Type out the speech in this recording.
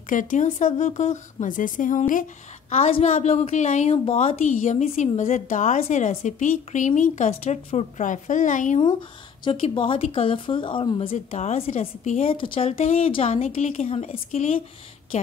करती हूँ सब बिल्कुल मज़े से होंगे। आज मैं आप लोगों के लिए लाई हूँ बहुत ही यमी सी मज़ेदार सी recipe creamy custard fruit trifle लाई हूँ, जो कि बहुत ही कलरफुल और मज़ेदार सी रेसिपी है। तो चलते हैं ये जानने के लिए कि हम इसके लिए क्या।